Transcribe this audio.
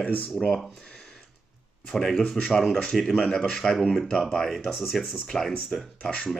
Ist oder von der Griffbeschalung, da steht immer in der Beschreibung mit dabei. Das ist jetzt das kleinste Taschenmesser.